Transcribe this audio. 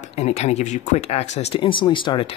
And it kind of gives you quick access to instantly start a